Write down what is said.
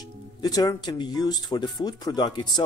The term can be used for the food product itself.